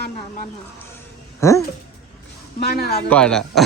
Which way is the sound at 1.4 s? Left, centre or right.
Centre.